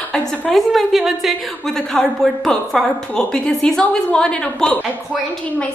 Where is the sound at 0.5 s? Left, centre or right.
Centre.